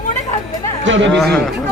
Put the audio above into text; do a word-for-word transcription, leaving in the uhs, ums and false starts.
মনে থাকবে না। বিজি।